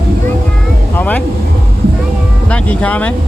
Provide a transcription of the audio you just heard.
เอาไหม นั่งชิงช้าไหม